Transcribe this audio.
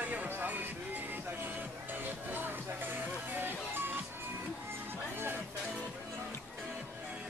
Get Rosales, dude. He's actually good.